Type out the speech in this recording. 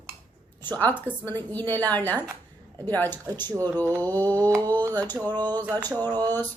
Şu alt kısmını iğnelerle birazcık açıyoruz, açıyoruz, açıyoruz.